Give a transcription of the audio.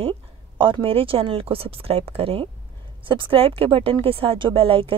और मेरे चैनल को सब्सक्राइब करें। सब्सक्राइब के बटन के साथ जो बेल आइकन।